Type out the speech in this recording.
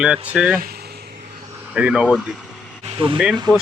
যাচ্ছে এই নবদ্বীপ। তো মেন।